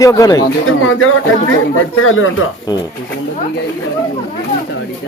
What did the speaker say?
വെക്കാണ്. കല്ല് പഠിത്ത കല്ല് കണ്ടോ?